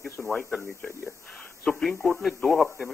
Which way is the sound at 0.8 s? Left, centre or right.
Left.